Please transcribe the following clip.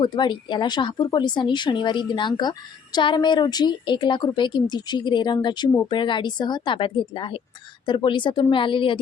खोतवाडी याला शहापूर पोलिसांनी शनिवारी दिनांक 4 मे रोजी 1 लाख रुपये किमतीची ग्रे रंगाची मोपेड गाडीसह ताब्यात घेतलं आहे. तर पोलिसातून मिळालेली अधिक.